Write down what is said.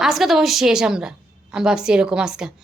আজকে তো ভাবছি শেষ আমরা, আমি ভাবছি এরকম আজকে।